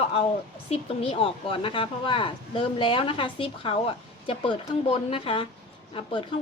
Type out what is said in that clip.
เอาซิปตรงนี้ออกก่อนนะคะ เพราะว่าเดิมแล้วนะคะซิปเขาอ่ะจะเปิดข้างบนนะคะ เปิดข้าง